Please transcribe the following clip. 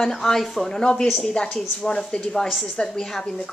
An iPhone, and obviously that is one of the devices that we have in the